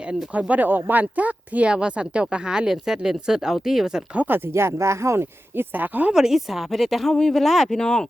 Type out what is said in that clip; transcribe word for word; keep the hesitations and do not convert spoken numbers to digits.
อันข่อยบ่ได้ออกบ้านจักเทียว่าซั่นเจ้าก็หาเหรียญเซตเหรียญเซิดเอาตี้ว่าซั่นเขาก็สิย้านว่าเฮานี่อิจฉาเขาเฮาบ่ได้อิจฉาไผเดะแต่เฮามีเวลาพี่น้อง